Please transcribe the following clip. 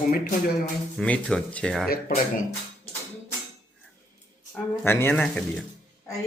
મીઠું જોયું અહીં. મીઠું જ છે, હા. એક પડે ગું. આની નાખી દો.